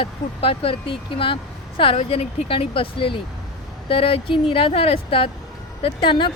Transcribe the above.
फुटपाथवरती किंवा सार्वजनिक ठिकाणी बसलेली, तर जी निराधार असतात तर त्यांना.